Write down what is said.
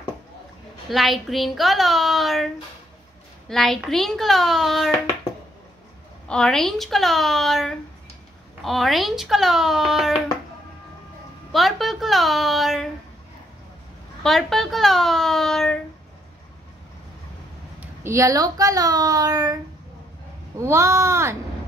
Light green color, light green color. Orange color, orange color. Purple color, purple color. Yellow color. 1.